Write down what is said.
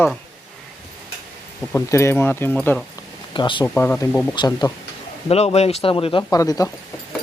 Pupuntiryahin muna natin yung motor. Kaso para natin bubuksan to. Dalawa ba yung extra mo dito? Para dito?